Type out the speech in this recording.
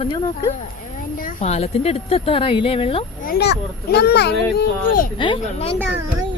പറഞ്ഞു നോക്ക്, പാലത്തിന്റെ അടുത്ത് എത്താറായില്ലേ വെള്ളം?